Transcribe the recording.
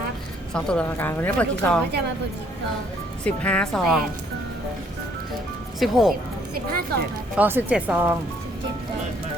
ซองตุลาการวันนี้เปิดกี่ซอง ก็จะมาเปิดกี่ซอง 15ซอง16 15ซองครับ อ๋อ17ซอง 17ซอง